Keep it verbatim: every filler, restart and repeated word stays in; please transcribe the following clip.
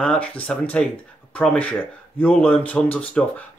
March the seventeenth. I promise you, you'll learn tons of stuff.